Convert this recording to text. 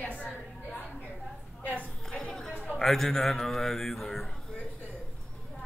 I did not know that either.